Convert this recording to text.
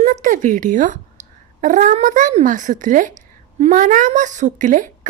ഇന്നത്തെ വീഡിയോ റമദാൻ മാസത്തിലെ മനാമ സൂക്കിലെ.